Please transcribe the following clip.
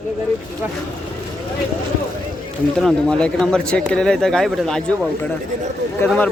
तर मित्रांनो, तुम्हाला एक नंबर चेक केलेला आहे, तर काय भेटेल आजू भाऊकडं का तुम्हाला.